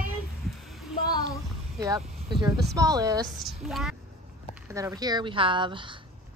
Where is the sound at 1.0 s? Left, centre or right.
Centre.